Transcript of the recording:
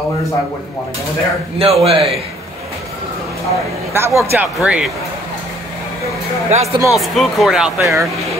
I wouldn't want to go there. No way. That worked out great. That's the mall's food court out there.